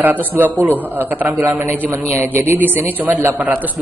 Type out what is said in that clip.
320 keterampilan manajemennya. Jadi di sini cuma 820.